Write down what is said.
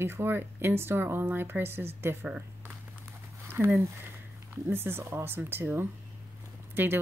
Before in-store online prices differ. And then this is awesome too. They did.